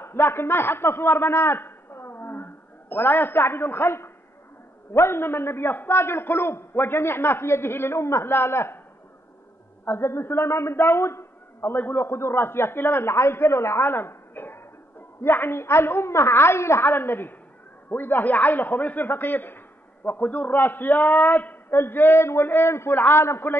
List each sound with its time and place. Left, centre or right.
0.0 s a man's voice: left
9.8 s a man's voice: left